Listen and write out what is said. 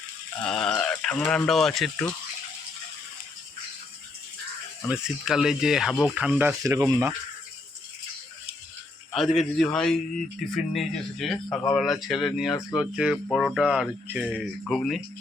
আর ঠান্ডা ঠান্ডাও আছে একটু, মানে শীতকালে যে হ্যাবক ঠান্ডা সেরকম না। আজকে দিদিভাই টিফিন নিয়ে এসেছে সকালবেলা, ছেলে নিয়ে আসলো হচ্ছে পরোটা আর হচ্ছে ঘুগনি।